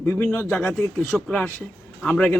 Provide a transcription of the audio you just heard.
বিভিন্ন জায়গা থেকে কৃষকরা আসে, আমরা এখানে।